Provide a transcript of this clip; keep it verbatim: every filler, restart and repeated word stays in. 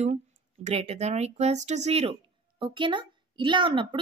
Greater than equals to zero. ఓకేనా? ఇలా ఉన్నప్పుడు.